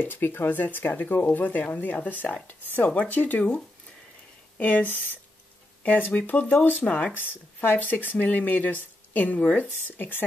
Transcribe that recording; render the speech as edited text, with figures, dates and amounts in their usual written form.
Because that's got to go over there on the other side. So what you do is, as we put those marks 5-6 millimeters inwards,